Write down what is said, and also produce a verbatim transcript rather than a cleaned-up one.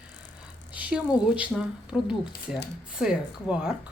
Ще молочна продукція. Це кварк.